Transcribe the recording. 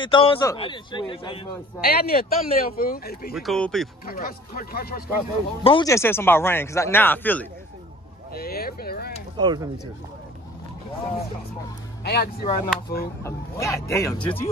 Thumbs up. Hey, I need a thumbnail, fool. We cool people. Bro, who just said something about rain? Cause now I feel it. Yeah, it finna rain. Oh, it's me too. I got to see right now, fool. God damn, just you.